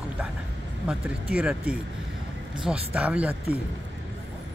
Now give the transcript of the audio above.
Dana. Maltretirati, zlostavljati.